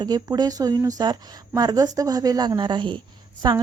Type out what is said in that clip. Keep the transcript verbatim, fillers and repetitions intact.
पुढे सोयीनुसार मार्गस्थ व्हावे लागणार आहे. सांगली.